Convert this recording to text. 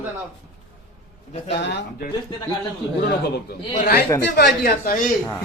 नको फक्त. राहायची भाजी आता हे.